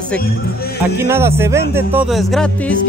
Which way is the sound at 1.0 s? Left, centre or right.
Centre.